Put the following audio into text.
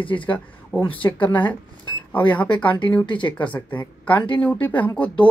चीज़ का ohms check करना है। और यहाँ पे कंटिन्यूटी चेक कर सकते हैं। कंटिन्यूटी पे हमको दो